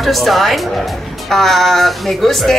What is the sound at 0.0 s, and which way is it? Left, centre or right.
Speech, centre.